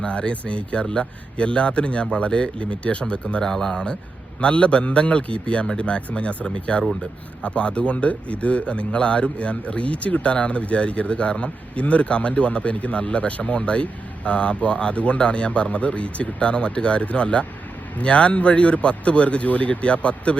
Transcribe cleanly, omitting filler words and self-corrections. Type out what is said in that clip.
ആരെയും സ്നേഹിക്കാറില്ല. എല്ലാത്തിനും ഞാൻ വളരെ ലിമിറ്റേഷൻ വെക്കുന്ന ഒരാളാണ്. നല്ല ബന്ധങ്ങൾ കീപ്പ് ചെയ്യാൻ വേണ്ടി മാക്സിമം ഞാൻ ശ്രമിക്കാറുമുണ്ട്. അപ്പോൾ അതുകൊണ്ട് ഇത് നിങ്ങളാരും ഞാൻ റീച്ച് കിട്ടാനാണെന്ന് വിചാരിക്കരുത്. കാരണം ഇന്നൊരു കമൻറ്റ് വന്നപ്പോൾ എനിക്ക് നല്ല വിഷമമുണ്ടായി. അപ്പോൾ അതുകൊണ്ടാണ് ഞാൻ പറഞ്ഞത്, റീച്ച് കിട്ടാനോ മറ്റു കാര്യത്തിനോ അല്ല. ഞാൻ വഴി ഒരു 10 പേർക്ക് ജോലി കിട്ടി, ആ 10.